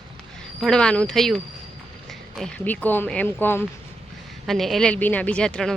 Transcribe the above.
ભણવાનું થયું. BCom, MCom અને એલએલબીના બીજા 3.